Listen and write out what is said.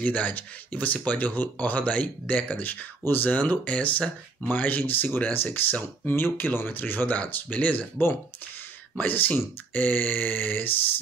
E você pode rodar aí décadas usando essa margem de segurança que são 1.000 quilômetros rodados, beleza? Bom, mas assim,